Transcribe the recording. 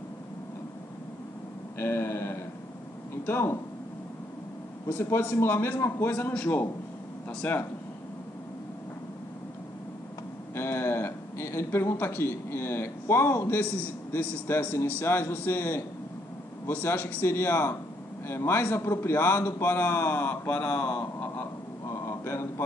Então, você pode simular a mesma coisa no jogo, tá certo? Ele pergunta aqui, qual desses testes iniciais você acha que seria mais apropriado para a perna do